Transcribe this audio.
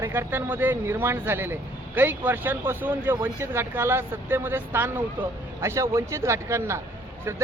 कार्यकर्त्यांमध्ये निर्माण झालेले. कैक वर्षांपासून जे वंचित घटकाला सत्तेमध्ये स्थान नव्हतं, अशा वंचित घटकांना.